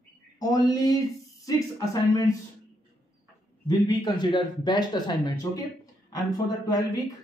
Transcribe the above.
Only 6 assignments will be considered best assignments. Okay, and for the 12 week,